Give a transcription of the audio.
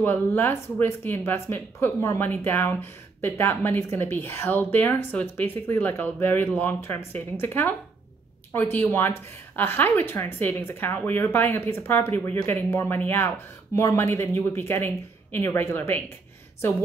A less risky investment, put more money down, but that money's going to be held there. So it's basically like a very long-term savings account. Or do you want a high return savings account where you're buying a piece of property where you're getting more money out, more money than you would be getting in your regular bank? So